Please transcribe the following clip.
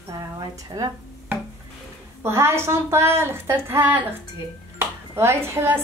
وايد حلو. وهاي شنطة اللي اخترتها لأختي، وايد حلوة.